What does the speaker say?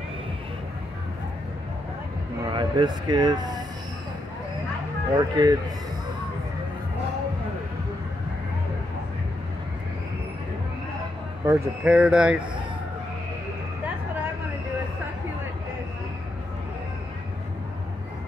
More hibiscus, orchids. Birds of paradise. That's what I want to do, a succulent dish.